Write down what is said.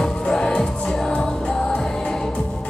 Break tonight.